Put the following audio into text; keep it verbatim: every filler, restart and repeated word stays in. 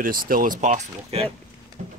It as still as possible, okay? Yep.